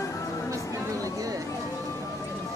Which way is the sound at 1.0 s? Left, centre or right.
Right.